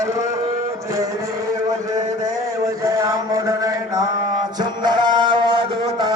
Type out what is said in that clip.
जय देव जय देव जय आंबोदनयना सुंदरावधूता.